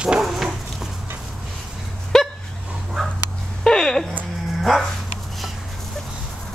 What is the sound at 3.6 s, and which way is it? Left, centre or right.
Music, centre.